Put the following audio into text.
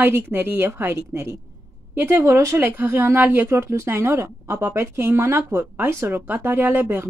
Մայրիկների եւ հայրիկների։ Եթե որոշել եք հղիանալ երկրորդ լուսնային օրը, ապա պետք է իմանաք, որ այս օրը կատարյալ է։